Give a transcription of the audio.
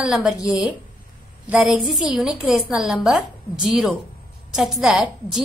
Number a, there exists a unique rational number 0 such that